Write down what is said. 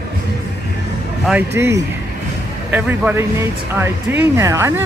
ID. Everybody needs ID now.